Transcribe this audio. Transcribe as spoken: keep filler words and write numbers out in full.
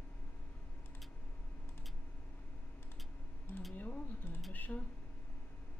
Nem jó, erre sem.